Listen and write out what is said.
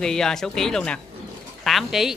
Ghi số ký luôn nè, 8 kg.